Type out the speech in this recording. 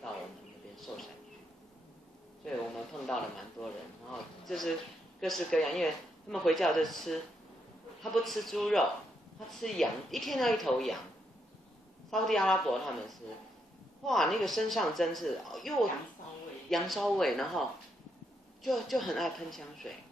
到我们那边受洗去，所以我们碰到了蛮多人，然后就是各式各样，因为他们回教就吃，他不吃猪肉，他吃羊，一天要一头羊。沙乌地阿拉伯他们是，哇，那个身上真是又羊骚味，羊骚味，然后就很爱喷香水。